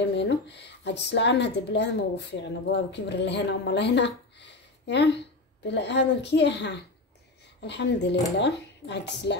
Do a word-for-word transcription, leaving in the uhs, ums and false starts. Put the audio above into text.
Dareemeyno caajis la-aan hadda bini-aadam ugu fiicno, waaba kibir lahayn umaleyna ya bini-aadankii ahaa. Alxamdulilah, caajis la.